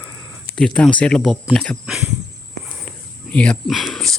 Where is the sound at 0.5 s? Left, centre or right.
Centre.